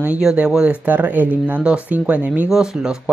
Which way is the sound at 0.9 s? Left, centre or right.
Right.